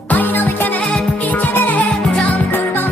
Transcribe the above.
Aynalı kemer, ince bele, bu can kurban.